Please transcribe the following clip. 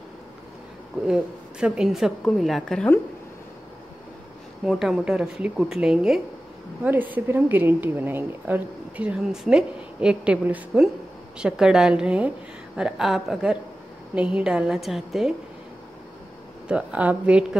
सब इन सब को मिलाकर हम मोटा मोटा रफली कूट लेंगे और इससे फिर हम ग्रीन टी बनाएंगे। और फिर हम इसमें 1 टेबलस्पून शक्कर डाल रहे हैं। और आप अगर नहीं डालना चाहते तो आप वेट।